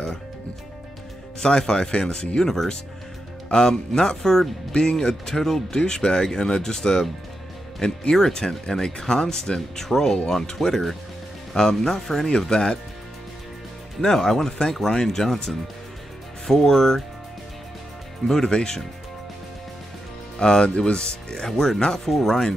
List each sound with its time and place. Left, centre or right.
1.7 s speech: left
14.0 s speech: centre
18.2 s speech: centre
20.3 s speech: left
20.7 s speech: left
21.0 s speech: left